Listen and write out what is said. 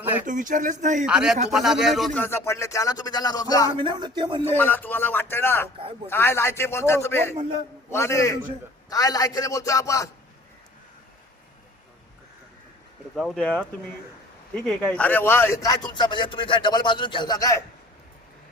अहो, तो विचारलेच नाही. तुम्ही अरे तुम्हाला जे खातरजमा नाही केली. रोजगारचा पडले त्याला तुम्ही त्याला रोजगार अहो, आम्ही नाही म्हणत, ते म्हणले. तुम्हाला वाटतंय ना? काय बोलताय? काय लायकी बोलताय तुम्ही? हो, कोण म्हणलं? वाणे, काय लायकीने बोलतोय आपण? तर जाऊ द्या तुम्ही, ठीक आहे काय. अरे वा, हे काय तुमचं म्हणजे तुम्ही काय डबल बाजून खेळता काय?